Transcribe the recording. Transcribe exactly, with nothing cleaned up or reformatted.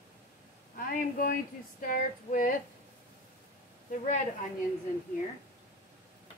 I am going to start with the red onions in here.